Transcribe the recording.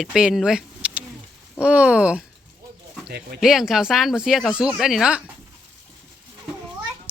เป็นเว้ย โอ้ เลี้ยงข้าวสารบ่เสียข้าวซุปได้นี่เนาะ